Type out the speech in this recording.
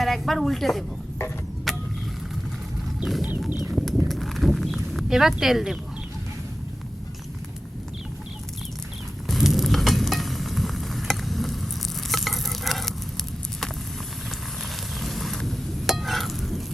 আর একবার উল্টে দেব। এবার তেল দেব।